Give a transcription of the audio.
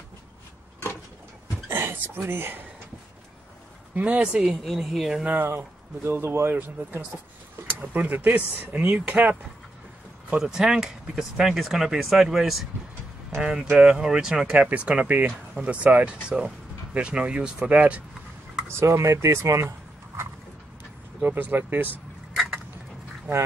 It's pretty messy in here now with all the wires and that kind of stuff. I printed this, a new cap for the tank, because the tank is gonna be sideways and the original cap is gonna be on the side, so there's no use for that. So I made this one. It opens like this.